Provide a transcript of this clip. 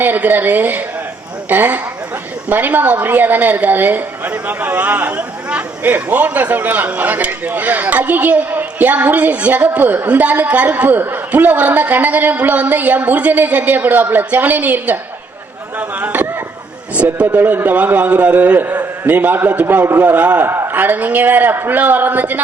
இருக்கிறாரு. மணிமாமா ஃப்ரீயா தானே இருக்காரு. ஐயோ, என் புருஷன் சிகப்பு, இந்த ஆளு கருப்பு. புள்ள பிறந்தா கண்ணகனே புள்ள வந்தா என் புருஷனே சந்தேகப்படுவாப்புல. செவனே நீ இருங்க. செத்தத்தோட இந்த வாங்க வாங்குறாரு, நீ மாட்டுல சும்மா விட்டுருவாரா? அட நீங்க வேற, புள்ள பிறந்துச்சுன்னா.